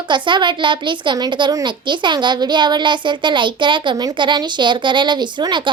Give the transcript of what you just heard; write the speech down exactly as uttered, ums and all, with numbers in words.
कसा वाटला please comment करून नक्की सांगा. व्हिडिओ आवडला असेल तर लाईक करा, कमेंट करा आणि शेअर करायला विसरू नका.